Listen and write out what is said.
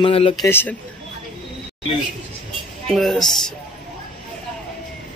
మన location. Bus.